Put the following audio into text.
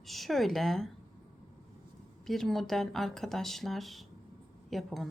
Şöyle bir model arkadaşlar, yapımını.